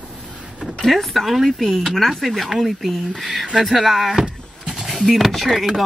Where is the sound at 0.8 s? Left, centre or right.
Centre.